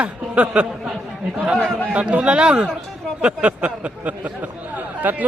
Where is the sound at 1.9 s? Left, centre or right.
Right.